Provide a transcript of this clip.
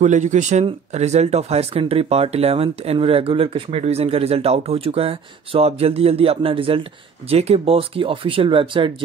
School education result of higher secondary part 11th and regular Kashmir division का result out हो चुका है। सो आप जल्दी जल्दी अपना रिजल्ट जेके बॉस की ऑफिशियल वेबसाइट।